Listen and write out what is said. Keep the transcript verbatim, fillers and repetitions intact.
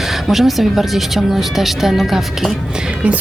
Możemy sobie bardziej ściągnąć też te nogawki, więc.